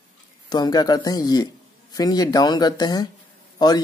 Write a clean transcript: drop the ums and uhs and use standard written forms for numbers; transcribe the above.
तो हम क्या करते हैं, ये फिर ये डाउन करते हैं और।